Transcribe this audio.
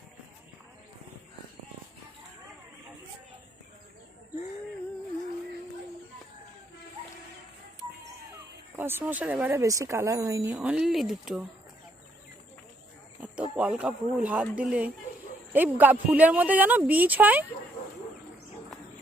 কসমসের এবারে বেশি কালার হয়নি, অনলি দুটো। এত পলকা ফুল, হাত দিলে এই ফুলের মধ্যে যেন বীজ হয়।